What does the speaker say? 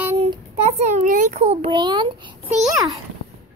And that's a really cool brand. So yeah.